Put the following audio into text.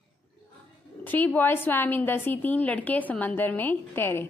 Three boys swam in the sea, तीन लड़के समंदर में तैरे।